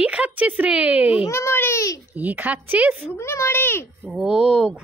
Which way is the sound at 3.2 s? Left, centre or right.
Left.